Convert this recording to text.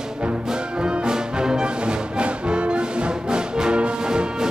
(no speech)